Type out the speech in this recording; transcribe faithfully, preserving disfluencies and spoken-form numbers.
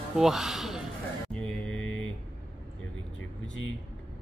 와. 예, 여기 이제 후지.